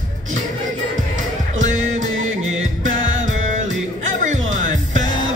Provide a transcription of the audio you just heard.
Living in Beverly, everyone!